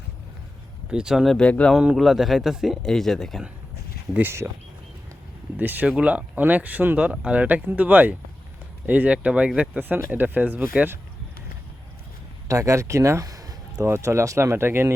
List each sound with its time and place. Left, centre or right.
0.9 s speech: centre
1.4 s speech: centre
1.7 s speech: centre
2.8 s speech: centre
4.2 s speech: right
5.5 s speech: right
12.5 s speech: right
13.2 s a sound: right
13.8 s speech: right